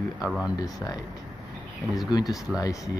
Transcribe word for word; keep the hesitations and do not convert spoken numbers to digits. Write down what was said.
Around this side, and it's going to slice here.